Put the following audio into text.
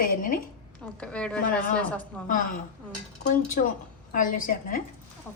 అవన్నీ ఓకే, వేడి వేడి రైస్ వేసేస్తున్నాను. కొంచెం అల్లేసేస్తున్నాను.